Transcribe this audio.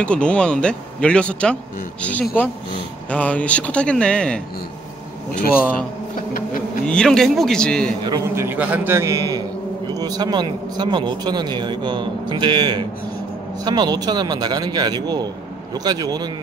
시즌권 너무 많은데? 16장? 응, 시즌권? 응. 야, 이거 실컷 하겠네. 응. 좋아. 이런 게 행복이지. 여러분들 이거 한 장이 요거 35,000원이에요 이거. 근데 35,000원만 나가는 게 아니고 요까지 오는.